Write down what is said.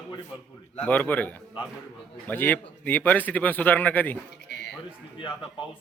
भरपूर आहे का? म्हणजे ही परिस्थिती पण सुधारणा कधी? परिस्थिती आता पाऊस.